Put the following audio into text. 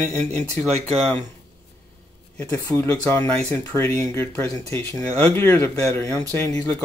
Into like, if the food looks all nice and pretty and good presentation. The uglier the better, you know what I'm saying? These look